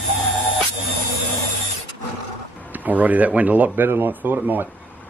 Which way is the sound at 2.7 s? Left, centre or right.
Right.